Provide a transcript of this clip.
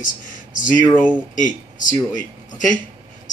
08 08. Okay?